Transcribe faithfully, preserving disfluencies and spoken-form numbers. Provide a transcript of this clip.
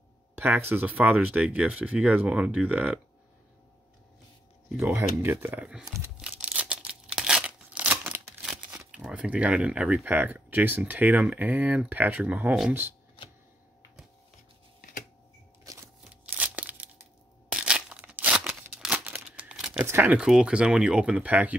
packs as a Father's Day gift. If you guys want to do that, you go ahead and get that. Oh, I think they got it in every pack. Jayson Tatum and Patrick Mahomes. That's kind of cool because then when you open the pack, you